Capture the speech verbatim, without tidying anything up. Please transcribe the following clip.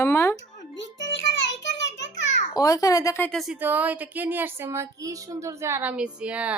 মা, ওইখানে দেখাইতেছি তো, এটা কে নিয়ে আসছে মা? কি সুন্দর যে আরামি চেয়ার।